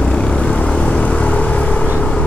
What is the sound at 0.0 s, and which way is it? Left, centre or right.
Vehicle, left.